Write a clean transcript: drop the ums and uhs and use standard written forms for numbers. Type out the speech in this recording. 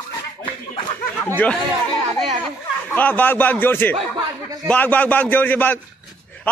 जो हाँ, भाग भाग जोर से, भाग भाग भाग जोर से भाग।